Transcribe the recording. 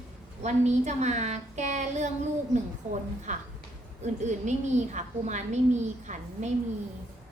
วันนี้จะมาแก้เรื่องลูกหนึ่งคนค่ะ อื่นๆไม่มีค่ะกุมารไม่มีขันไม่มี